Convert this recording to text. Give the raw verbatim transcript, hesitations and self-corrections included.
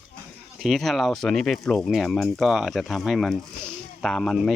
ทีนี้ถ้าเราส่วนนี้ไปปลูกเนี่ยมันก็อาจจะทำให้มัน ตามันไม่